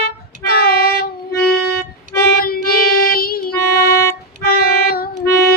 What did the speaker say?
কারি কোমল নি ধা।